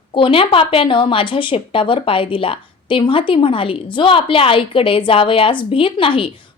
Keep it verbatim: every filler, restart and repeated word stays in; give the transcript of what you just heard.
कोण्या पाप्यानं माझ्या शेपटावर पाय दिला? तेव्हा ती म्हणाली, जो आपल्या आईकडे जावयास भीत नाही.